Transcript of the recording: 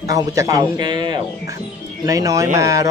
เอาจาก เป่าแก้ว น้อยๆมา